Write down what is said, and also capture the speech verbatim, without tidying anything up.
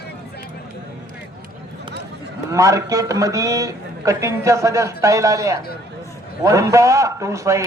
मार्केटमध्ये कटिंगच्या सध्या स्टाईल आल्या. One two side.